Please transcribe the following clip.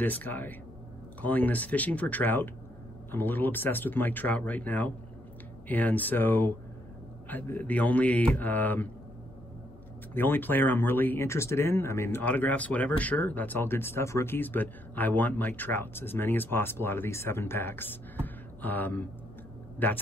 This guy, calling this Fishing for Trout. I'm a little obsessed with Mike Trout right now. And so the only player I'm really interested in, I mean, autographs, whatever, sure, that's all good stuff, rookies, but I want Mike Trout's, as many as possible out of these 7 packs. That's